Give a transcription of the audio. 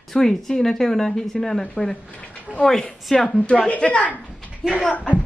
Sui ci na theu na hi sina na koi na. Oi, siam tuak.